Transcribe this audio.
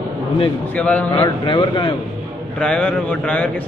उसके बाद हम ड्राइवर कहाँ है वो? ड्राइवर के।